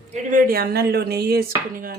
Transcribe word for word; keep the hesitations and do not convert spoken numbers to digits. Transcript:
వేడివేడి అన్నంలో నెయ్యి వేసుకుని.